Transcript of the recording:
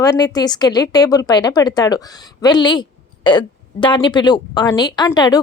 కవర్ని తీసుకెళ్ళి టేబుల్ పైన పెడతాడు. వెళ్ళి దాన్ని పిలు అని అంటాడు.